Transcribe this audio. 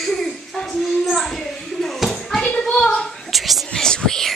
That's not good. No. I get the ball. Tristan is weird.